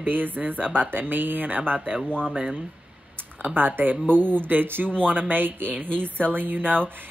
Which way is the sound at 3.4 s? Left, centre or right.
Right.